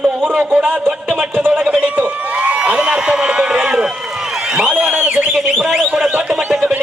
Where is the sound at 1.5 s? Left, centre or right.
Right.